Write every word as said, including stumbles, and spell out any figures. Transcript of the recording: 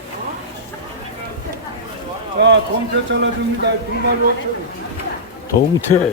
자, 동태 잘라줍니다. 두 마리 오천 원. 동태.